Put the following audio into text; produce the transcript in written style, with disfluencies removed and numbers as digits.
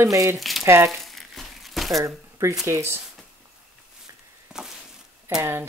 Made pack or briefcase, and